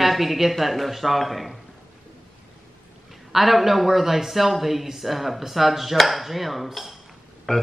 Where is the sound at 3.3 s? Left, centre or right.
Centre.